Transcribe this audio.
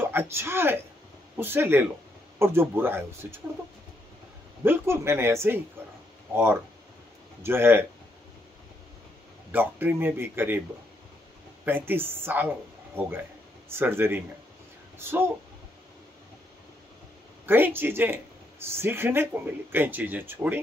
अच्छा है उसे ले लो और जो बुरा है उसे छोड़ दो। बिल्कुल मैंने ऐसे ही करा। और जो है डॉक्टरी में भी करीब 35 साल हो गए सर्जरी में। सो कई चीजें सीखने को मिली, कई चीजें छोड़ी।